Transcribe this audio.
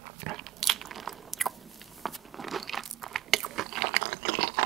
(no speech)